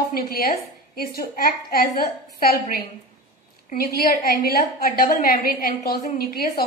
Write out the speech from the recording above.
Of nucleus is to act as a cell brain. Nuclear envelope, a double membrane enclosing nucleus of